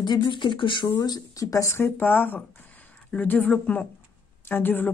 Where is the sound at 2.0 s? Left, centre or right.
Left.